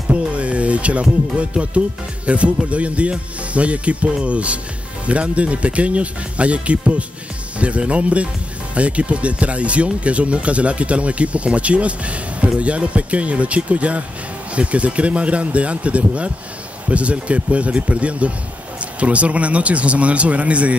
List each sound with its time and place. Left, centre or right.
0.1 s speech: right